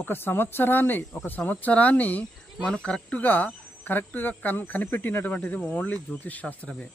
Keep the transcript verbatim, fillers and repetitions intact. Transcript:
ఒక సంవత్సరాన్ని ఒక సంవత్సరాన్ని మనం కరెక్ట్గా కరెక్ట్గా కన్ కనిపెట్టినటువంటిది ఓన్లీ జ్యోతిష్ శాస్త్రమే.